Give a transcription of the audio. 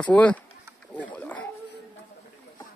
Full. Oh, voilà.